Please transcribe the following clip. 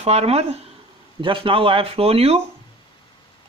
Transformer, just now I have shown you.